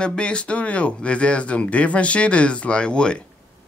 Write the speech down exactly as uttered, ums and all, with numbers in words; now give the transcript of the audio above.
The big studio. There's, there's them different shit is like what?